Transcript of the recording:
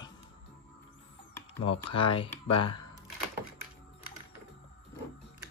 1 2 3.